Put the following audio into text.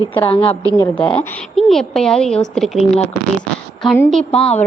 இருக்கிறாங்க அப்படிங்கிறத நீங்கள் எப்பயாவது யோசிச்சிருக்கிறீங்களா குட்டீஸ்? கண்டிப்பாக.